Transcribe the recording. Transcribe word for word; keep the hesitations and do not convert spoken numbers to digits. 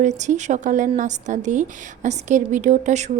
করেছি সকালের নাস্তা দিয়ে। আজকের ভিডিওটা শুরু।